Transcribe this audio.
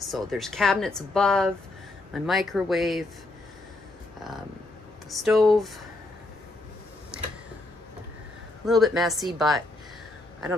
So there's cabinets above, my microwave, stove. A little bit messy, but I don't